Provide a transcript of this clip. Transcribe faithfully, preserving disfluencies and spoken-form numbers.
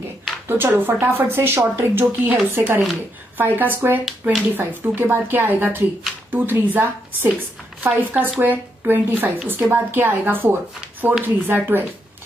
तो चलो फटाफट से शॉर्ट ट्रिक जो की है उससे करेंगे। फाइव का square twenty five, to के बाद क्या आएगा three, to three जा सिक्स, फाइव का square twenty five, उसके बाद क्या आएगा four, four three जा ट्वेल्व।